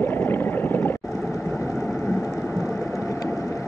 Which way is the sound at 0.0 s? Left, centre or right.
Left.